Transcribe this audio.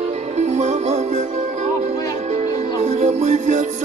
Mama mea, rămâi viața.